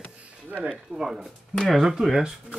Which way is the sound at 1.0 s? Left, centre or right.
Right.